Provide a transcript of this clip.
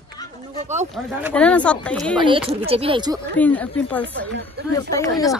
हेर न सत्तै। छुर्पी चेपिरहेको छु। पिम्पल्स। एउटै उयो।